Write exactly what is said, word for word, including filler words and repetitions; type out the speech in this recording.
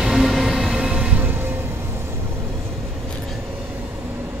(no speech)